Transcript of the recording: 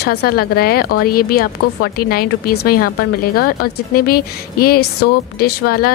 अच्छा सा लग रहा है और ये भी आपको 49 रुपीज़ में यहाँ पर मिलेगा। और जितने भी ये सोप डिश वाला।